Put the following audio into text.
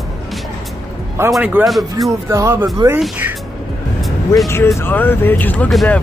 I want to grab a view of the Harbour Bridge, which is over here. Just look at that.